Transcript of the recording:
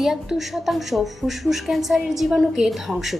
৭৩% ফুসফুস ক্যান্সারের জীবাণুকে ধ্বংস।